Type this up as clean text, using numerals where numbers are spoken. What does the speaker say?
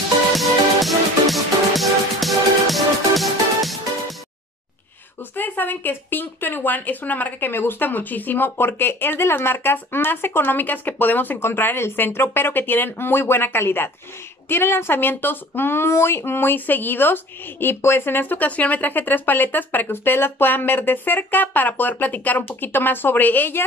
Ustedes saben que Pink 21 es una marca que me gusta muchísimo porque es de las marcas más económicas que podemos encontrar en el centro, pero que tienen muy buena calidad. Tienen lanzamientos muy, muy seguidos y pues en esta ocasión me traje tres paletas para que ustedes las puedan ver de cerca, para poder platicar un poquito más sobre ellas.